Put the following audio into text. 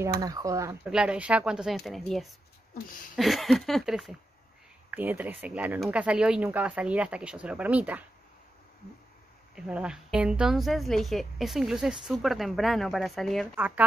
Ir a una joda. Pero claro, ella, ¿cuántos años tenés? 10. 13. Tiene 13, claro. Nunca salió y nunca va a salir hasta que yo se lo permita. Es verdad. Entonces le dije, eso incluso es súper temprano para salir. Acá.